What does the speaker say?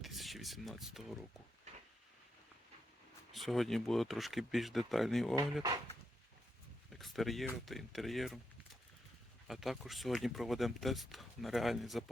2018 року. Сьогодні буде трошки більш детальний огляд екстер'єру та інтер'єру. А також сьогодні проведемо тест на реальний запас.